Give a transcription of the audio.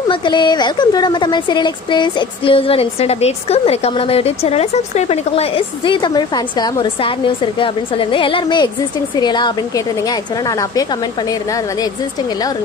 மக்களே, welcome to நம்ம Tamil serial express. Exclusive and instant அப்டேட்ஸ்க்கு மறக்காம நம்ம யூடியூப் சேனலை சப்ஸ்கிரைப் பண்ணிக்கோங்க. எஸ் ஜீ தமிழ் ஃபேன்ஸ்க்கெல்லாம் ஒரு சேட் நியூஸ் இருக்கு அப்படின்னு சொல்லியிருந்தேன். எல்லாருமே எக்ஸிஸ்டிங் சீரியலா அப்படின்னு கேட்டிருந்தீங்க. ஆக்சுவலாக நான் அப்பயே கமெண்ட் பண்ணியிருந்தேன், அது வந்து எக்ஸிஸ்டிங் இல்லை, ஒரு